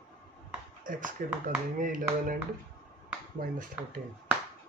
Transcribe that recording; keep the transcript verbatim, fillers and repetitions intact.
X के root आ जाएंगे eleven and minus thirteen.